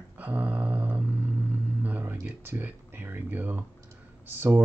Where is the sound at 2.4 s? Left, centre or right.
Right.